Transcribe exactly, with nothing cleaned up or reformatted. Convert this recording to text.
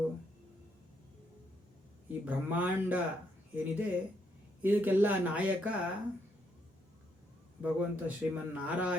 ಈ ಬ್ರಹ್ಮಾಂಡ ಏನಿದೆ, ಇದಕ್ಕೆಲ್ಲ ನಾಯಕ ಭಗವಂತ ಶ್ರೀಮನ್ನಾರಾಯಣ.